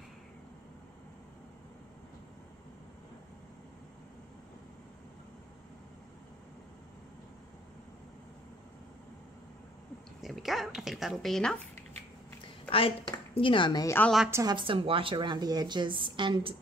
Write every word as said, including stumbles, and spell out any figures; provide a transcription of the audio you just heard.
There we go. I think that'll be enough. I, you know me, I like to have some white around the edges, and